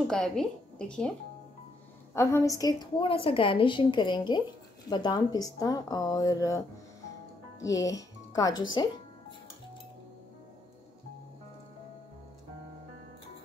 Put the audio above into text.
चुका है अभी, देखिए। अब हम इसके थोड़ा सा गार्निशिंग करेंगे बादाम, पिस्ता और ये काजू से।